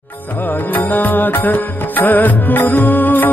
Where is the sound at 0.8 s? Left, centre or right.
Left.